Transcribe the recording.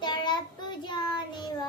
तड़प जाने।